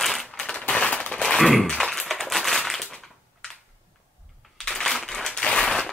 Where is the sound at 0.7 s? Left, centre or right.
Left.